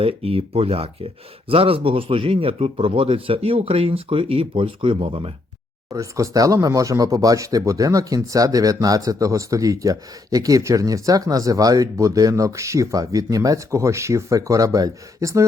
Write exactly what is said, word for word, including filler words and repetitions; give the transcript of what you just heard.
І поляки. Зараз богослужіння тут проводиться і українською, і польською мовами. Поруч з костелом ми можемо побачити будинок кінця дев'ятнадцятого століття, який в Чернівцях називають будинок Шіфа, від німецького «Шіффе» – корабель. Існує.